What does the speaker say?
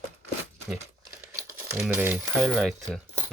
예, 오늘의 하이라이트.